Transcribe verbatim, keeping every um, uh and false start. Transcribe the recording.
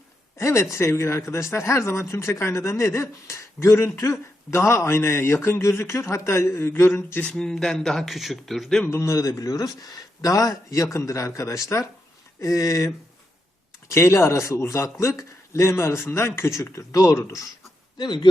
Evet sevgili arkadaşlar, her zaman tümsek aynada nedir? Görüntü daha aynaya yakın gözükür. Hatta görüntü cisminden daha küçüktür. Değil mi? Bunları da biliyoruz. Daha yakındır arkadaşlar. Ee, K L arası uzaklık L M arasından küçüktür. Doğrudur. Değil mi?